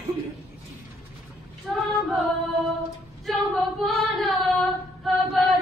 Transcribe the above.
Jambo, jambo Bwana, habari.